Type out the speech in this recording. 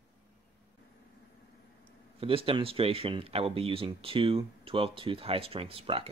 For this demonstration, I will be using two 12-tooth high-strength sprockets.